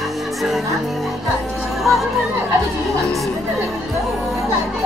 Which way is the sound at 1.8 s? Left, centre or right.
Centre.